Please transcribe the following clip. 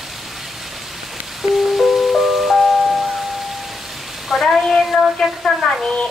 ご来園のお客様に。